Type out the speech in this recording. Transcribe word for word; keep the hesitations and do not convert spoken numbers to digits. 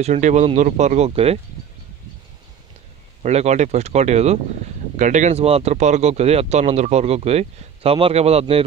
ಶುಂಠಿ ಬಂದು ನೂರು ರೂಪಾಯಿವರೆಗೂ ಹೋಗ್ತದೆ. ಒಳ್ಳೆ quality, first quality ಅದು. ಗಡ್ಡೆ ಗೆಣಸು ಹತ್ತು ರೂಪಾಯಿವರೆಗೂ ಹೋಗ್ತದೆ, ಹತ್ತು ಹನ್ನೊಂದು ರೂಪಾಯಿವರೆಗೂ ಹೋಗ್ತದೆ. ಸಾಂಬಾರ್ಗೆ ಬಂದು ಹದಿನೈದು.